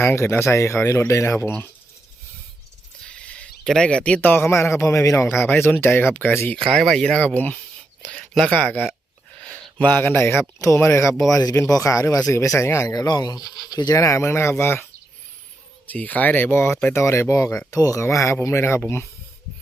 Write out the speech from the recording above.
หางขึ้นเอาใส่เขาในรถเลยนะครับผม จะได้ก็ติดต่อเข้ามานะครับพ่อแม่พี่น้องถ้าใครสนใจครับก็สิขายไว้อยู่นะครับผม ราคาก็ ว่ากันได้ครับโทรมาเลยครับบ่ว่าสิเป็นพ่อค้าหรือว่าซื้อไปใส่งานก็ลองพิจารณาเบิ่งนะครับว่า สิขายได้บ่ไปต่อได้บ่ก็โทรเข้ามาหาผมเลยนะครับผม